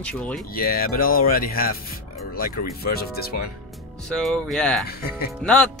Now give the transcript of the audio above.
Eventually. Yeah, but I already have like a reverse of this one. So yeah, not